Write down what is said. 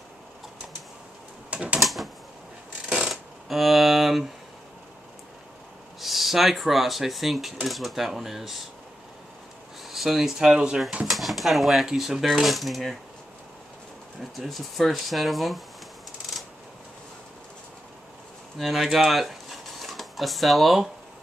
Cycross, I think, is what that one is. Some of these titles are kind of wacky, so bear with me here. There's the first set of them. Then I got Othello.